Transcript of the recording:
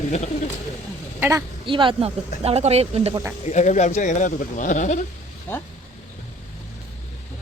എടാ, ഈ ഭാഗത്ത് നോക്ക്, അവിടെ കുറേ ഉണ്ട് പൊട്ടാൻ.